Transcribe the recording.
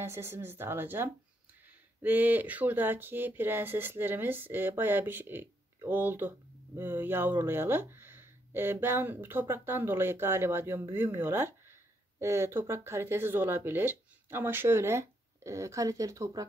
Prensesimizi de alacağım. Ve şuradaki prenseslerimiz bayağı bir oldu yavrulayalı. Ben topraktan dolayı galiba diyorum büyümüyorlar. Toprak kalitesiz olabilir. Ama şöyle kaliteli toprak.